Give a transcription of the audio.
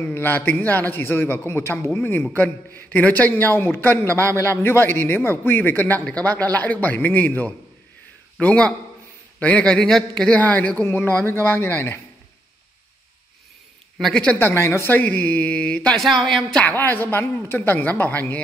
Là tính ra nó chỉ rơi vào có 140.000 một cân. Thì nó chênh nhau một cân là 35. Như vậy thì nếu mà quy về cân nặng thì các bác đã lãi được 70.000 rồi, đúng không ạ? Đấy là cái thứ nhất. Cái thứ hai nữa cũng muốn nói với các bác như này này, là cái chân tầng này nó xây thì tại sao em chả có ai dám bán chân tầng dám bảo hành như